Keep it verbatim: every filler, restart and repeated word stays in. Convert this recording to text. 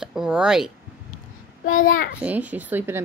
Right. Relax. See, she's sleeping in.